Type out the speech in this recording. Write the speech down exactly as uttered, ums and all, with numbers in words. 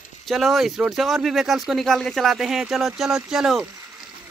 चलो इस रोड से और भी व्हीकल्स को निकाल के चलाते हैं। चलो चलो चलो।